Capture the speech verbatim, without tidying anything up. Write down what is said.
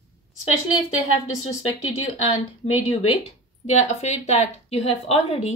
Especially if they have disrespected you and made you wait. They are afraid that you have already.